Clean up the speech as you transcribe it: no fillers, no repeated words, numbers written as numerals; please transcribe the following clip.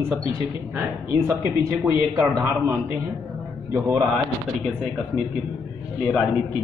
सब पीछे के इन सब के पीछे कोई एक कर्णधार मानते हैं जो हो रहा है, जिस तरीके से कश्मीर के लिए राजनीति की?